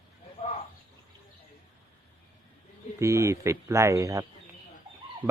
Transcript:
ที่10 ไร่ครับ